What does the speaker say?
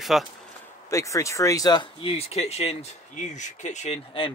Big fridge freezer, huge kitchen, end.